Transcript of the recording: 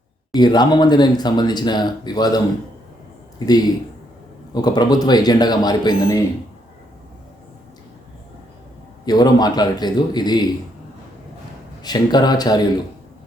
ఈ రామ మందిరానికి సంబంధించిన వివాదం ఇది ఒక ప్రభుత్వ ఎజెండాగా మారిపోయిందని ఎవరో మాట్లాడట్లేదు. ఇది శంకరాచార్యులు.